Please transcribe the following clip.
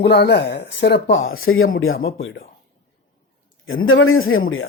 உங்களால் சிறப்பாக செய்ய முடியாமல் போயிடும். எந்த வேலையும் செய்ய முடியாது.